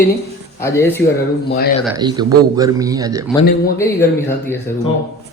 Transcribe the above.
આજે એસી વાળા રૂમમાં આવ્યા હતા, એ કે બહુ ગરમી આજે. મને હું કેવી ગરમી થતી હશે રૂમ.